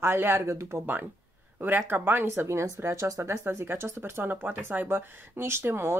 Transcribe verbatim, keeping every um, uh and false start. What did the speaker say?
Aleargă după bani. Vrea ca banii să vină spre aceasta, de asta zic, această persoană poate să aibă niște